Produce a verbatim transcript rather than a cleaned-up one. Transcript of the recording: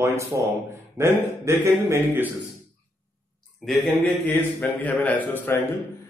Points form, then there can be many cases. There can be a case when we have an isosceles triangle.